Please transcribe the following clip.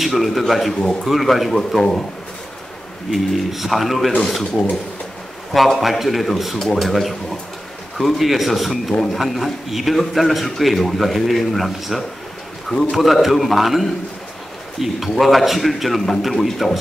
지식을 얻어가지고 그걸 가지고 또 이 산업에도 쓰고 과학 발전에도 쓰고 해가지고 거기에서 쓴 돈 한 200억 달러 쓸 거예요. 우리가 해외여행을 하면서 그것보다 더 많은 이 부가가치를 저는 만들고 있다고.